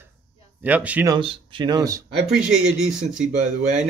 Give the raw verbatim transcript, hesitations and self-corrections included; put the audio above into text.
Yep, she knows. She knows. Yeah. I appreciate your decency, by the way. I